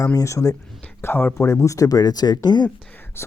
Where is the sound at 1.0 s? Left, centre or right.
Left.